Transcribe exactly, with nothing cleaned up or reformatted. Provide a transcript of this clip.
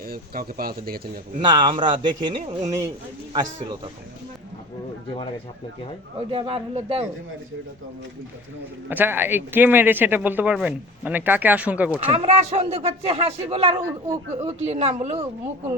কাউকে পালাতে দেখেছেন এরকম? না, আমরা দেখিনি, উনি আসছিল তখন। আপনার যে মারা গেছে আপনার কি হয়? ওইটা আবার হলো দেও। আচ্ছা, এই কে মেরেছে এটা বলতে পারবেন? মানে কাকে আশঙ্কা করছেন? আমরা সন্দেহ করছি হাসি বলার উকলি নাম বলো মুকুল।